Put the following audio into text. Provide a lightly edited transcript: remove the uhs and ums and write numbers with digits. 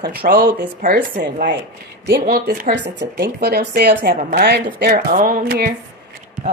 Controlled this person, like didn't want this person to think for themselves, have a mind of their own here.